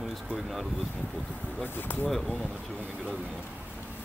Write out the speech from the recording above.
Iz kojeg naroda smo potekli. Dakle, to je ono na čemu mi gradimo.